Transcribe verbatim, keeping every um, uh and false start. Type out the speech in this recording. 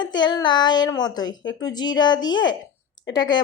তেল না এর মতোই একটু জিরা দিয়ে এটাকে।